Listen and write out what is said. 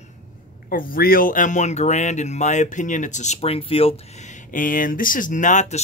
A real M1 Garand, in my opinion. It's a Springfield. And this is not the